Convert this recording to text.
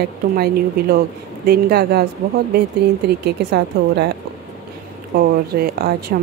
Back to my new vlog. दिन का आगाज़ बहुत बेहतरीन तरीके के साथ हो रहा है और आज हम।